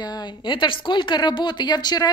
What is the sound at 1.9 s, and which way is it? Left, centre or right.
Speech, left.